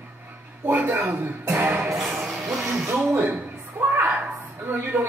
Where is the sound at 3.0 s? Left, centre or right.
Right.